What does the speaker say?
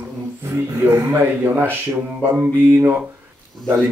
Un figlio, o meglio, nasce un bambino.